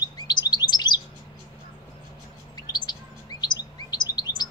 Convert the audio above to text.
(no speech)